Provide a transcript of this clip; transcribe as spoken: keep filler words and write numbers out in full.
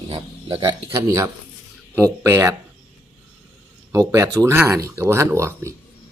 ครับ แล้วก็อีกขั้นนี้ครับ หกแปด หกแปดศูนย์ห้านี่ก็ว่าท่านออกนี่